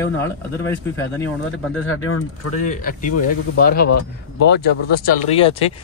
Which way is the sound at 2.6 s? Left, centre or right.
Centre.